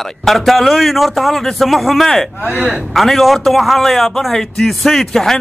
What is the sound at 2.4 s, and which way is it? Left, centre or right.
Speech, right.